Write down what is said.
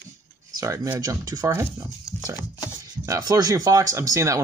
Sorry, may I jump too far ahead? No, sorry. Flourishing Fox, I'm seeing that one.